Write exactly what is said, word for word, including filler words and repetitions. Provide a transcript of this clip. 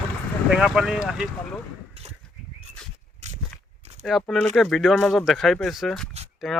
টেঙাপানী আহি পালোঁ। এই আপোনালোকে ভিডিঅ'ৰ মাজত দেখাই পাইছে টেঙা।